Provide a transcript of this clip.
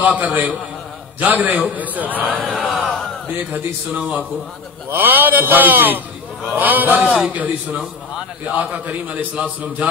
कर रहे हो, जाग रहे हो। एक हदीस सुनाऊं आपको, बुखारी शरीफ की हदीस सुनाऊं कि आका करीम अलैहिस्सलाम।